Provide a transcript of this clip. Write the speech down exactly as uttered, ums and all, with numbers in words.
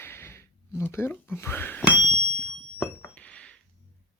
Ну, та й робимо.